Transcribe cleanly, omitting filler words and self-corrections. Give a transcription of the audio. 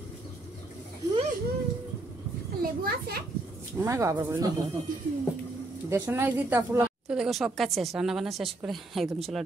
লেবু আছে। আমার আবার বলে লেবু দেশ নাই দিতা ফুল। তো দেখো সব কাজ শেষ, রান্না বান্না শেষ করে একদম চলো।